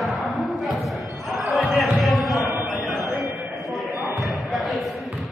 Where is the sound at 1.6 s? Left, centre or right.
Centre.